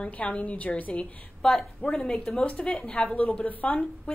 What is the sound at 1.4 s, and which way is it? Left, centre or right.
A woman's voice, centre.